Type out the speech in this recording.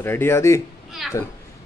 Ready आदि? चल।